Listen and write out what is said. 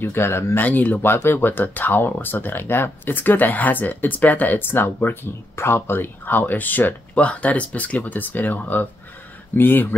You gotta manually wipe it with a towel or something like that. It's good that it has it. It's bad that it's not working properly how it should. Well, that is basically what this video of me.